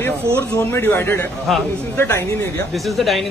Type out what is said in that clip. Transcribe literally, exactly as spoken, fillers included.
ये four zone में divided है। हाँ। This is the dining area. This is the dining.